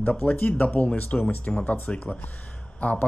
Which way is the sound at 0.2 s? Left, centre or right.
Left.